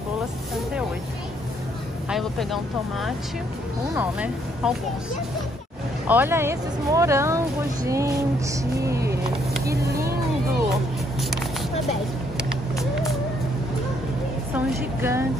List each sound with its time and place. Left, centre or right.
2.0 s speech: centre
6.0 s speech: centre
8.8 s vehicle: centre
12.4 s vehicle: centre
14.5 s a sound: centre